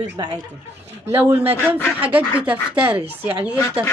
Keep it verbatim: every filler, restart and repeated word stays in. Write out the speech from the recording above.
معاكي. لو المكان فيه حاجات بتفترس، يعني إيه بتفترس؟